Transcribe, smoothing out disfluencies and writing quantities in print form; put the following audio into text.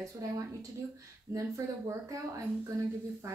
That's what I want you to do. And then for the workout, I'm gonna give you 5.